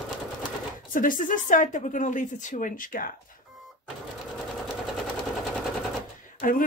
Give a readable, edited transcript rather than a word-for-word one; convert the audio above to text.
So this is the side that we're going to leave the 2-inch gap. And we're